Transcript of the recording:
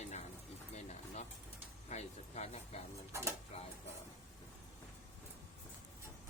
นานอีกไม่นานเนาะ ให้สถานการณ์มันคลี่คลายก่อน